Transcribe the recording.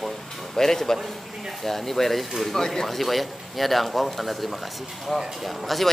Bayar aja, Pak. Ya, ini bayar aja 10.000. Makasih, Pak ya. Ini ada angpau tanda terima kasih. Ya, makasih, Pak.